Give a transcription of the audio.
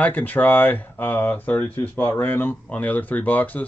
I can try 32 spot random on the other three boxes.